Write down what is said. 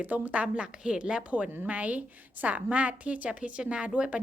ตรงตามหลักเหตุและผลไหม สามารถที่จะพิจารณาด้วยปัญ